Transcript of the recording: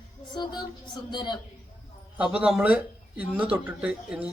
സുഖം സുന്ദരം. അപ്പൊ നമ്മള് ഇന്ന് തൊട്ടിട്ട് ഇനി